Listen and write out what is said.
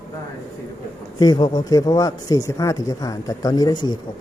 ได้46ครับ 46 โอเค เพราะว่า 45 ถึงจะผ่าน แต่ตอนนี้ได้ 46